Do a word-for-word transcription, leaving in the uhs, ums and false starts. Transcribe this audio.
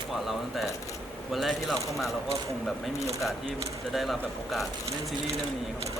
เราตั้งแต่ วันแรกที่เราเข้ามาเราก็คงแบบไม่มีโอกาสที่จะได้รับแบบโอกาสเล่นซีรีส์เรื่องนี้ครับผม.